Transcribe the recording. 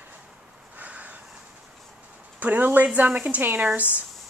Putting the lids on the containers.